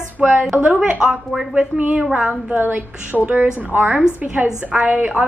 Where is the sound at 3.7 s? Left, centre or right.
Right.